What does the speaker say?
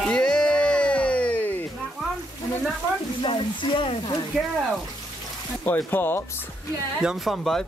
Yay! That one, and then that one. Yeah, good girl. Oi, Pops. Yeah. You having fun, babe?